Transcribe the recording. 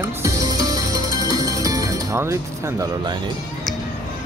And $110 line.